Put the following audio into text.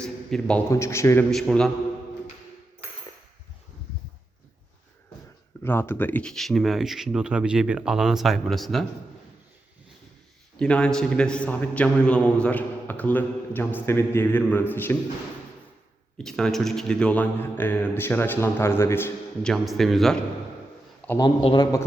Bir balkon çıkışı verilmiş buradan. Rahatlıkla iki kişinin veya üç kişinin oturabileceği bir alana sahip burası da. Yine aynı şekilde sabit cam uygulamamız var. Akıllı cam sistemi diyebilirim burası için. İki tane çocuk kilidi olan dışarı açılan tarzda bir cam sistemimiz var. Alan olarak bakın.